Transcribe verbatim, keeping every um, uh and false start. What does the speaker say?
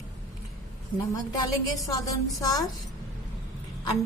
नमक डालेंगे स्वाद अनुसार।